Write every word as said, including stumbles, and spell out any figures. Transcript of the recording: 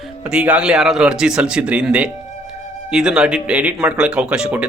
ಮತ್ತು ಈಗಾಗಲೇ ಯಾರಾದರೂ ಅರ್ಜಿ ಸಲ್ಲಿಸಿದ್ರೆ ಹಿಂದೆ ಇದನ್ನು ಎಡಿಟ್ ಎಡಿಟ್ ಮಾಡ್ಕೊಳ್ಳೋಕೆ ಅವಕಾಶ ಕೊಟ್ಟಿದ್ದಾರೆ.